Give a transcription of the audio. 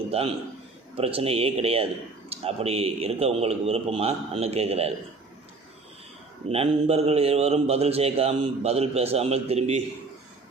தான் பிரச்சனையே கிடையாது. அப்படி இருக்க உங்களுக்கு விருப்பமான்னு கேட்குறாரு. நண்பர்கள் இருவரும் பதில் பேசாமல் திரும்பி.